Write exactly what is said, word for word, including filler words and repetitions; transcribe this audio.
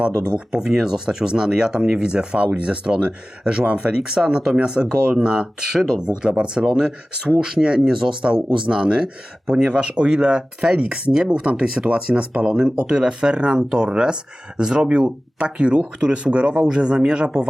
Do dwóch powinien zostać uznany. Ja tam nie widzę fauli ze strony João Felixa, natomiast gol na trzy do dwóch dla Barcelony słusznie nie został uznany, ponieważ o ile Felix nie był w tamtej sytuacji na spalonym, o tyle Ferran Torres zrobił taki ruch, który sugerował, że zamierza powalczyć.